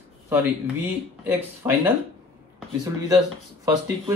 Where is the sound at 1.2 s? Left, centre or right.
Centre.